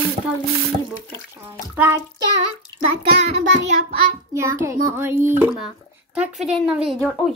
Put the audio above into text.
Backa, backa, backa, backa, Okej. Tack för denna videon. Oj.